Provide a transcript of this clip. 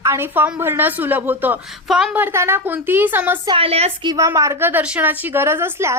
आणि फॉर्म भरणं सुलभ होतं. फॉर्म भरताना कोणतीही समस्या आल्यास किंवा मार्गदर्शनाची गरज असल्यास.